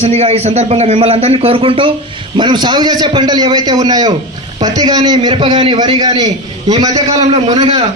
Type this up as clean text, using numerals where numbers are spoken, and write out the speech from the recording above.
ఈ సందర్భంగా మిమ్మల్ని అందరినీ కోరుకుంటూ, మనం సాగు చేసే పంటలు ఏవైతే ఉన్నాయో పత్తి కానీ, మిరప కానీ, వరి కానీ, ఈ మధ్యకాలంలో మునగ.